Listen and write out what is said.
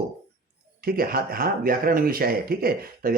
ठीक आहे, हा हा व्याकरण विषय आहे. ठीक आहे, तर.